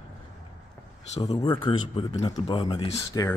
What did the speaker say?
So the workers would have been at the bottom of these stairs.